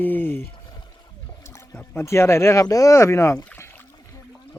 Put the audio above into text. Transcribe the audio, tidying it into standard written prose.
ครับมาเที่ยวได้เด้อครับเด้อพี่น้อง